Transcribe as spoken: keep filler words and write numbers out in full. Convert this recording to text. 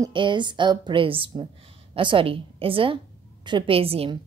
Is a prism, uh, sorry, is a trapezium.